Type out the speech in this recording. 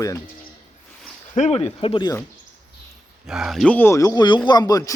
살벌이, 살벌이요. 야, 요거 한번.